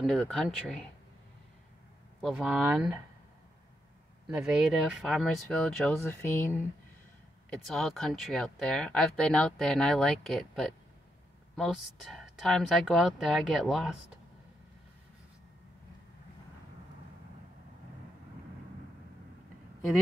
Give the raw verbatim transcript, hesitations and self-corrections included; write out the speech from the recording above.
Into the country. Lavon, Nevada, Farmersville, Josephine. It's all country out there. I've been out there and I like it, but most times I go out there, I get lost. It